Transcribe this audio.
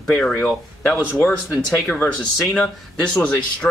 Burial. That was worse than Taker versus Cena. This was a straight